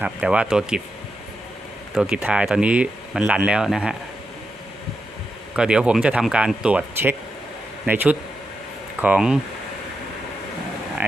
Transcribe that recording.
ครับแต่ว่าตัว grid tile ตอนนี้มัน run แล้วนะฮะ ก็เดี๋ยวผมจะทำการตรวจเช็ค ในชุด ของ